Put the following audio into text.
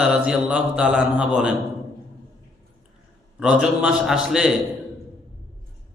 রাদিয়াল্লাহু তাআলা আনহা বলেন, রজব মাস আসলে।